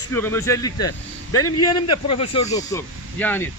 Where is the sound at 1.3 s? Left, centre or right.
Left.